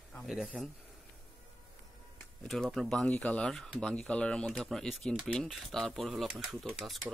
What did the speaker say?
এই দেখেন, এটা হলো আপনার বাঙ্গি কালার, বাঙ্গি কালারের মধ্যে আপনার স্কিন প্রিন্ট, তারপর হলো আপনার সুতোর কাজ করা।